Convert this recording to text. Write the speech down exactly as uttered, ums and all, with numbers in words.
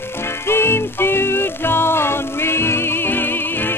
seems to taunt me.